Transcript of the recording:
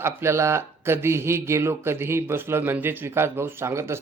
आपल्याला कधीही गेलो, कधीही बसलो, म्हणजेच विकास भाऊ सांगत.